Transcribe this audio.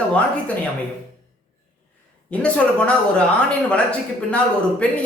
வாழ்க்கை துணை அமையும். என்ன சொல்ல போனால், ஒரு ஆணின் வளர்ச்சிக்கு பின்னால் ஒரு பெண்.